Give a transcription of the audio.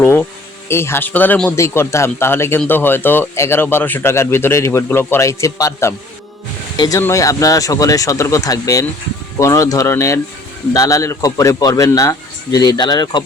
এই হাসপাতালের মধ্যেই করতাম, তাহলে কিন্তু হয়তো 1100-1200 টাকার ভিতরে রিপোর্টগুলো করাইতে পারতাম। এজন্যই আপনারা সকলে সতর্ক থাকবেন, কোনো ধরনের দালালের খপ্পরে পড়বেন না। যদি দালালের খপ্পরে